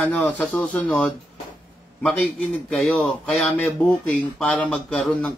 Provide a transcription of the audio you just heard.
Ano, sa susunod, makikinig kayo. Kaya may booking para magkaroon ng